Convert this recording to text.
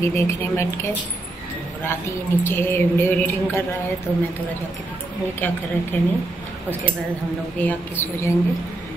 देख रहे हैं बैठ के। तो रात ही नीचे वीडियो एडिटिंग कर रहा है, तो मैं थोड़ा जाके देखूँगी क्या कर रहा है क्या नहीं। उसके बाद हम लोग भी आके सो जाएंगे।